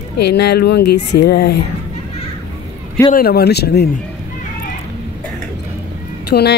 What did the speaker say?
Enaluongi Siraya. Hiyo nayo inamaanisha nini? Tuna.